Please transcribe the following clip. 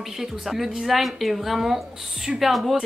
Tout ça. Le design est vraiment super beau.